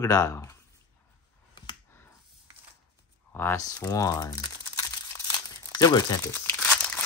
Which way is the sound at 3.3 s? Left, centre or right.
Centre.